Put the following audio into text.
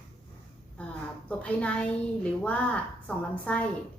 ตรวจภายในหรือว่าส่องลำไส้